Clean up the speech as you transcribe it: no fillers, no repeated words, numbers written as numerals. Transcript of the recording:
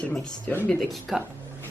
Bitirmek istiyorum. Bir dakika.